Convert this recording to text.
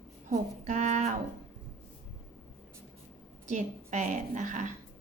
69 78 นะคะ